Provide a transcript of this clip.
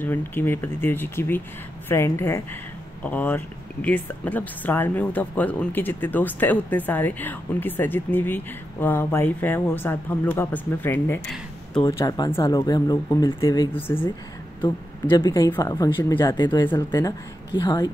Husband की, मेरे पतिदेव जी की भी फ्रेंड है। और ये मतलब ससुराल में हूँ तो ऑफकोर्स उनके जितने दोस्त हैं उतने सारे, उनकी जितनी भी वाइफ है वो सब हम लोग आपस में फ्रेंड है। तो 4-5 साल हो गए हम लोगों को मिलते हुए एक दूसरे से। तो जब भी कहीं फंक्शन में जाते हैं तो ऐसा लगता है ना कि हाँ।